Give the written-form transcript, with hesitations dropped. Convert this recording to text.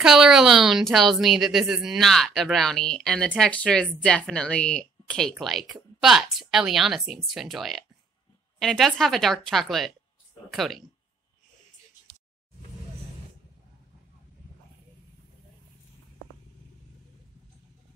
Color alone tells me that this is not a brownie, and the texture is definitely cake-like, but Eliana seems to enjoy it. And it does have a dark chocolate coating.